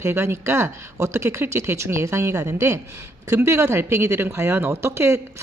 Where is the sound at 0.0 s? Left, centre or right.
Right.